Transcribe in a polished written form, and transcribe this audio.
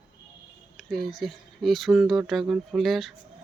এই যে এই সুন্দর ড্রাগন ফুলের।